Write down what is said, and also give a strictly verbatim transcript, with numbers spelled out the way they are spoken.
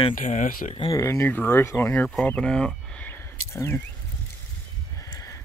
Fantastic. I got a new growth on here popping out. I mean,